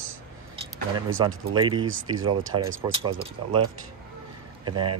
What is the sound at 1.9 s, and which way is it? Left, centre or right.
Speech, right.